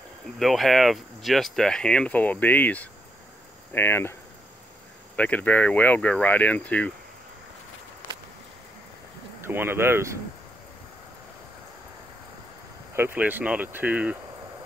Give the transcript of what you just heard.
They'll have just a handful of bees, and they could very well go right into one of those. Hopefully it's not a too